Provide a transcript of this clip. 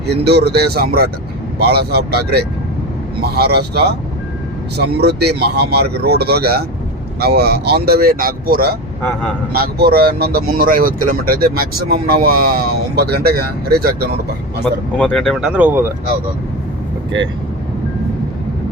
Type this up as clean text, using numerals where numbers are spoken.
ಹಿಂದೂ ಹೃದಯ ಸಾಮ್ರಾಟ್ ಬಾಳಾ ಸಾಹೇಬ್ ಠಾಕ್ರೆ ಮಹಾರಾಷ್ಟ್ರ ಸಮೃದ್ಧಿ ಮಹಾಮಾರ್ಗ ರೋಡ್ದಾಗ ನಾವು on the way Nagpur. ಹಾಂ ಹಾಂ. ನಾಗ್ಪುರ ಇನ್ನೊಂದು 350 ಕಿಲೋಮೀಟರ್ ಐತೆ. ಮ್ಯಾಕ್ಸಿಮಮ್ ನಾವು 9 ಗಂಟೆಗೆ ರೀಚ್ ಆಗ್ತೇವೆ ನೋಡಪ್ಪ. 9 ಗಂಟೆ ಮಟ್ಟ ಅಂದ್ರೆ ಹೋಗ್ಬೋದು. ಹೌದೌದು. ಓಕೆ.